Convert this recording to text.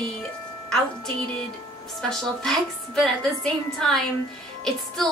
Outdated special effects, but at the same time, it's still